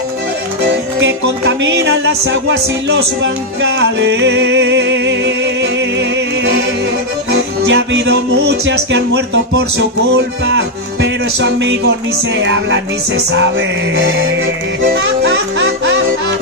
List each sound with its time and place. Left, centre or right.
1.6 s music: right